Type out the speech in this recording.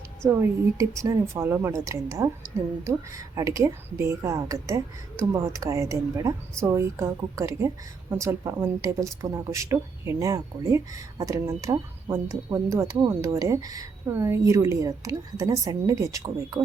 So ಈ ಟಿಪ್ಸ್ನ ನೀವು follow ಮಾಡೋದ್ರಿಂದ ನಿಮ್ಮದು ಅಡುಗೆ ಬೇಗ ಆಗುತ್ತೆ, ತುಂಬ ಹೊತ್ತು ಕಾಯೋದೇನು ಬೇಡ. ಸೊ ಈಗ ಕುಕ್ಕರ್ಗೆ ಒಂದು ಸ್ವಲ್ಪ 1 ಟೇಬಲ್ ಸ್ಪೂನ್ ಆಗೋಷ್ಟು ಎಣ್ಣೆ ಹಾಕ್ಕೊಳ್ಳಿ. ಅದರ ನಂತರ ಒಂದು ಅಥವಾ 1.5 ಈರುಳ್ಳಿ ಇರುತ್ತಲ್ಲ, ಅದನ್ನು ಸಣ್ಣಗೆ ಹೆಚ್ಕೋಬೇಕು.